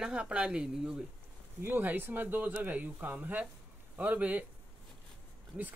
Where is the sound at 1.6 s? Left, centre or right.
Right.